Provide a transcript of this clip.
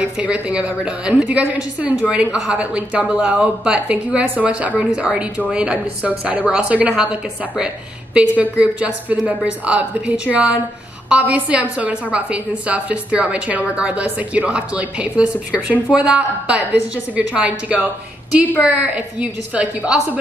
Favorite thing I've ever done. If you guys are interested in joining, I'll have it linked down below. But thank you guys so much to everyone who's already joined. I'm just so excited. We're also gonna have like a separate Facebook group just for the members of the Patreon. Obviously, I'm still gonna talk about faith and stuff just throughout my channel regardless. Like, you don't have to like pay for the subscription for that, but this is just if you're trying to go deeper, if you just feel like you've also been